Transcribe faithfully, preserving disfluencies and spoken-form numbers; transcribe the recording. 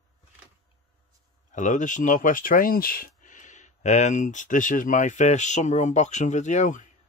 Hello, this is Northwest Trains, and this is my first summer unboxing video.